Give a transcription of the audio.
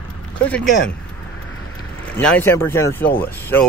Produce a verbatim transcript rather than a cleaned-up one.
Because again, ninety-seven percent are soulless. So.